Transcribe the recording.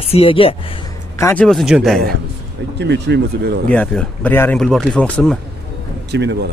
Rossiyaga qancha bo'lsin cho'ntagida? 2000, 3000 bo'lsa beraveramiz. Gap yo'q. 1,5 pul bor, telefon qilsinmi? 2000 bor.